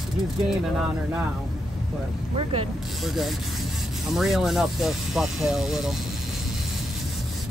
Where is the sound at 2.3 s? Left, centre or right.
Right.